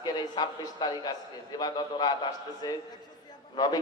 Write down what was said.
এই 26 তারিখ আজকে দিবাগত রাত আসতেছে, নবী।